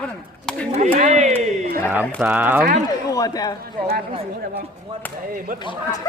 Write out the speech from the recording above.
3-3 3.